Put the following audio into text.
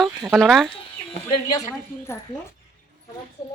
এখন ওরা। চুল কাটলো।